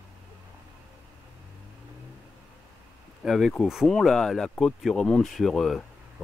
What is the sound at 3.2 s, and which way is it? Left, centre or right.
Speech, centre.